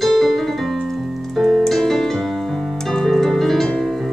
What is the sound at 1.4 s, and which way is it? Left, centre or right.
Music, centre.